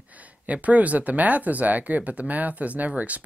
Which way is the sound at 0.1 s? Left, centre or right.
Right.